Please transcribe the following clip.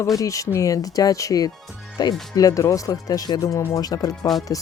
Новорічні, дитячі, та й для дорослих теж, я думаю, можна придбати.